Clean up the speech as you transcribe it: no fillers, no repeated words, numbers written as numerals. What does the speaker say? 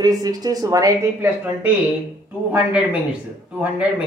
360 is 180 plus 20, 200 minutes. 200 minutes.